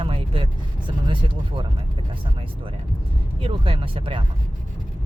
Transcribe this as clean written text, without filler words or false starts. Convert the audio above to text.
І перед самими світлофорами така сама історія. І рухаємося прямо.